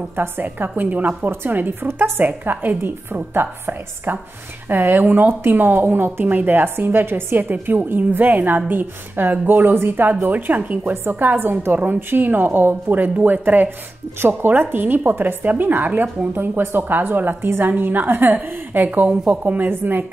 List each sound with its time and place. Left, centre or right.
0.1 s a woman's voice: right
1.3 s speech: right
1.9 s a woman's voice: right
2.1 s a woman's voice: right